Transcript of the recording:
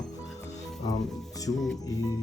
Цю і.